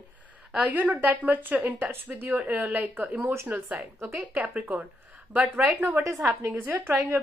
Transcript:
You're not that much in touch with your emotional side, okay, Capricorn. But right now what is happening is you're trying your